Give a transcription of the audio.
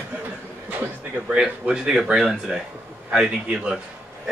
What did you think of Braelon today? How do you think he looked?